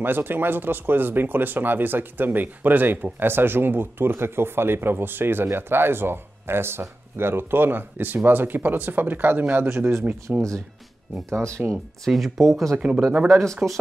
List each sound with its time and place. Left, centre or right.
0.0 s speech: right
11.2 s speech: right
12.1 s speech: centre
12.7 s speech: right